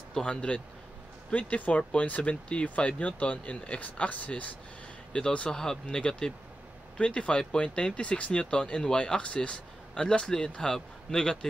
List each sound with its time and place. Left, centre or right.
0.1 s speech: left
1.3 s speech: left
5.5 s a man's voice: centre